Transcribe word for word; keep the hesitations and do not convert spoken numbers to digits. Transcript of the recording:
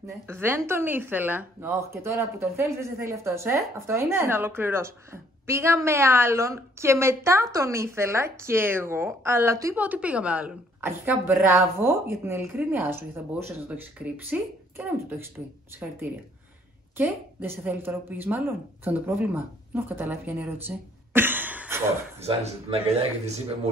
Ναι. Δεν τον ήθελα. Όχι, και τώρα που τον θέλεις δεν σε θέλει αυτός, ε; Αυτό είναι; Να ολοκληρώσω. Πήγα με άλλον και μετά τον ήθελα και εγώ, αλλά του είπα ότι πήγα με άλλον. Αρχικά μπράβο για την ειλικρίνειά σου, γιατί θα μπορούσες να το έχεις κρύψει και να μην του το έχεις πει. Συγχαρητήρια. Και δεν σε θέλει τώρα που πήγες μ' άλλον. Αυτό είναι το πρόβλημα. Δεν έχω καταλάβει ποια είναι η ερώτηση. Όχι, της άνοιξε την αγκαλιά και της είπε μου.